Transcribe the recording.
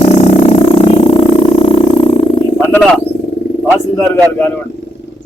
మండల తహసీల్దార్ గారు కానివ్వండి.